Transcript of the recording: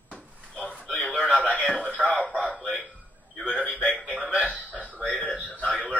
So until you learn how to handle a trowel properly, you're going to be making a mess. That's the way it is. That's how you learn.